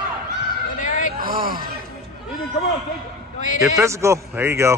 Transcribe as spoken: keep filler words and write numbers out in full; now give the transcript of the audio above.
Good, Eric. Oh. Even, come on, take it. Get physical. There you go.